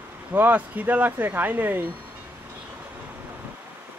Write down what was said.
বস, খিদে লাগছে, খাই নেই।